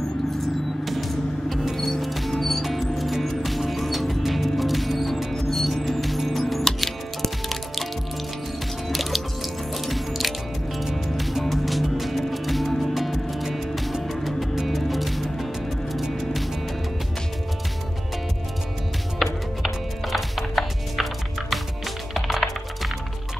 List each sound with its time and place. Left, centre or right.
0.4 s vehicle: centre
1.8 s music: centre
19.1 s music: centre